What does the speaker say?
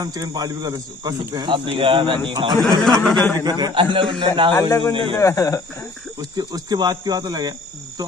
हम chicken party भी कर सकते हैं। अब भी गया नहीं। उसके बाद की बात अलग है। तो।